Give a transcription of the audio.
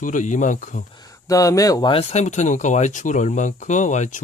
이만큼. 그 다음에 마이너스 3이 붙어 있는 거니까 y축으로 얼만큼? y축.